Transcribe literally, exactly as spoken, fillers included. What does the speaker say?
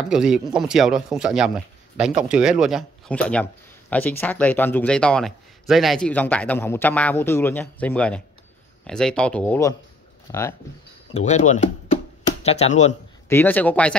Kiểu gì cũng có một chiều thôi, không sợ nhầm này. Đánh cộng trừ hết luôn nhá, không sợ nhầm. Đấy, chính xác đây toàn dùng dây to này. Dây này chịu dòng tải tầm khoảng một trăm A vô tư luôn nhá. Dây mười này. Dây to tổ bố luôn. Đấy, đủ hết luôn này. Chắc chắn luôn. Tí nó sẽ có quay sách.